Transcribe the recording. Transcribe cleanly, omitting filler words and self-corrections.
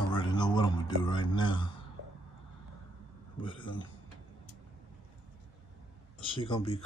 I don't really know what I'm gonna do right now, but she gonna be